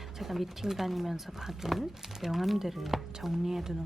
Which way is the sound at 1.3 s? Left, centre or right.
Centre.